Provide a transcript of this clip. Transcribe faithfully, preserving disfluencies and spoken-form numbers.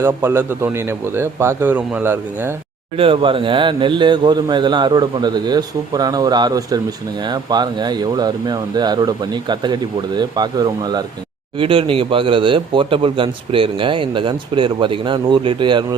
பள்ளத்தை தோண்டினே போது பார்க்கவே ரொம்ப நல்லா இருக்குங்க. வீடியோவில் பாருங்கள், நெல், கோதுமை இதெல்லாம் அறுவடை பண்ணுறதுக்கு சூப்பரான ஒரு ஹார்வெஸ்டர் மிஷினுங்க. பாருங்கள், எவ்வளோ அருமையாக வந்து அறுவடை பண்ணி கத்தை கட்டி போடுது. பார்க்கவே ரொம்ப நல்லா இருக்குங்க. வீடியோ நீங்கள் பார்க்குறது போர்ட்டபிள் கன் ஸ்ப்ரேயருங்க. இந்த கன் ஸ்ப்ரேயர் பார்த்தீங்கன்னா நூறு லிட்டர், இரநூறு.